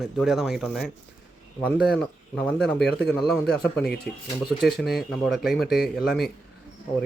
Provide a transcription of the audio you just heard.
ஜோடியாக தான் வாங்கிட்டு வந்தேன். நான் வந்து நம்ம இடத்துக்கு நல்லா வந்து அக்செப்ட் பண்ணிக்கிச்சு. நம்ம சுச்சுவேஷனு, நம்மளோட கிளைமேட்டு எல்லாமே. ஒரு.